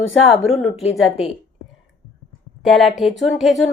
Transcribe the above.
दिवसा अब्रू लुटली जाते. त्याला ठेचून ठेचून.